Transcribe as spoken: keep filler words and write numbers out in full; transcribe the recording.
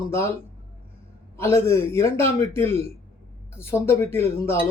இருந்தால் அல்லது இரண்டாம் வீட்டில் சொந்த வீட்டில் இருந்தாலோ.